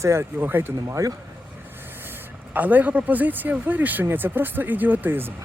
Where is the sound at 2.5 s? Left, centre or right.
Right.